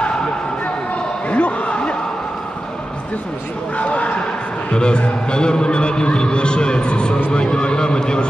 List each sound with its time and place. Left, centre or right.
1.3 s basketball bounce: left
3.7 s bow-wow: left
4.7 s a man's voice: left